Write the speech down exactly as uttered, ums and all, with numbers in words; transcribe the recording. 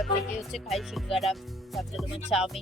থেকে হচ্ছে খাই সিঙ্গারা, তারপরে তোমার চাউমিন।